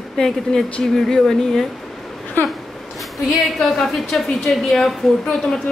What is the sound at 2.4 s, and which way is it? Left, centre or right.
Speech, left.